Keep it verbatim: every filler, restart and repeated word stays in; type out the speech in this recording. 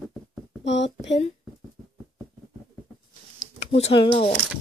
마펜? 오, 잘 나와.